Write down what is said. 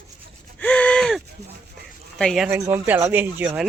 તૈયાર થઈને ગોમ પેલા બેસી ગયો હે.